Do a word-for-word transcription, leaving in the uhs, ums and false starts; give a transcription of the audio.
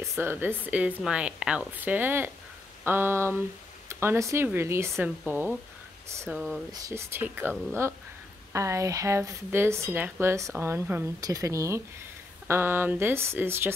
So this is my outfit. Um, honestly, really simple. So let's just take a look. I have this necklace on from Tiffany. Um, this is just